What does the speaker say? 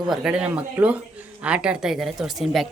ಹೊರಗಡೆ ನಮ್ಮ ಮಕ್ಕಳು ಆಟ ಆಡ್ತಾ ಇದ್ದಾರೆ, ತೋರಿಸ್ತೀನಿ ಬ್ಯಾಕ್.